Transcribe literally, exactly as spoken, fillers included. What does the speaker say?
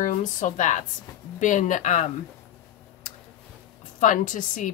So that's been um, fun to see.